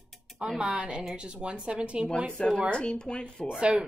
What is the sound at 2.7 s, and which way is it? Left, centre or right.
Speech, centre.